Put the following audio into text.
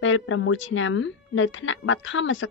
ពេល6ឆ្នាំនៅថ្នាក់បឋមសិ